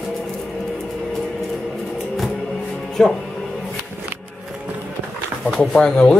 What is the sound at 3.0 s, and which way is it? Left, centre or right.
Speech, centre.